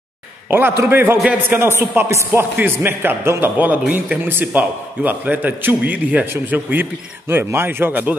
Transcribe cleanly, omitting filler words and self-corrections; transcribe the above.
Olá, tudo bem? Val Guedes, canal Supapo Esportes, Mercadão da Bola do Intermunicipal. E o atleta Tio de Riachão do Jacuípe não é mais jogador.